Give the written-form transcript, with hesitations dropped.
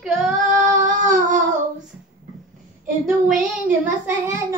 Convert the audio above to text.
Goes in the wind, in the sand.